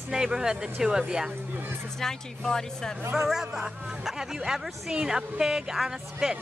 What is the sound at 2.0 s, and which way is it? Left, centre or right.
Speech, centre.